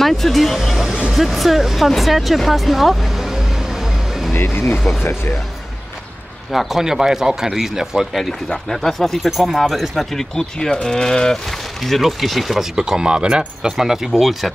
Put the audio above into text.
Meinst du, die Sitze von Sergio passen auch? Nee, die sind nicht von Sergio. Ja, Konya war jetzt auch kein Riesenerfolg, ehrlich gesagt. Ne? Das, was ich bekommen habe, ist natürlich gut hier, diese Luftgeschichte, was ich bekommen habe, ne? Dass man das Überholset.